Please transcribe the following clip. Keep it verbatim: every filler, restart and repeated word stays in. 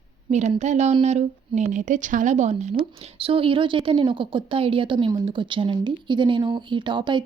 మీరంతా ఎలా ఉన్నారు? నేనైతే చాలా బాగున్నాను. సో ఈరోజైతే నేను ఒక కొత్త ఐడియాతో మీ ముందుకు వచ్చానండి. ఇది నేను ఈ టాప్ అయితే.